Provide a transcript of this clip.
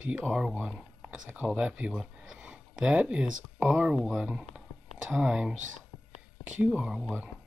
PR1, because I call that P1. That is R1 times QR1.